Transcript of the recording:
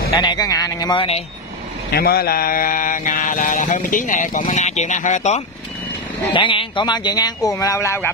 Đây này có ngà này, ngày mưa này. Ngày mưa là ngà là 29 này, còn mà chiều nay 28. Để ngang, còn bao chiều ngang, ủa mà lao lao gặp.